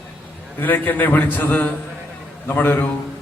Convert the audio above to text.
ഇതിലേക്ക് എന്നെ വിളിച്ചത് നമ്മുടെ ഒരു